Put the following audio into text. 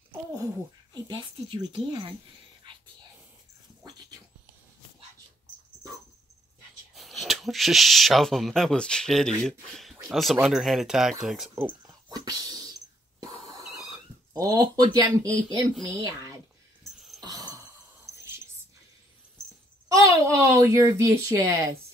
Oh, I bested you again. I did. What did you? Watch. Gotcha. Don't just shove him. That was shitty. That's some underhanded tactics. Oh. Oh, that made him mad. Oh, vicious. Oh, you're vicious.